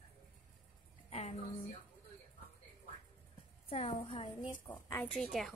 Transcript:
就係呢個 IG 嘅。